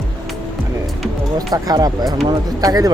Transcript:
মানে অবস্থা খারাপ এখন, মনে হচ্ছে তাকাইতে।